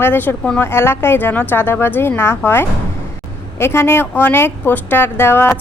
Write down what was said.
বাংলাদেশের কোনো এলাকায় যেন চাঁদাবাজি না হয়। এখানে অনেক পোস্টার দেওয়া।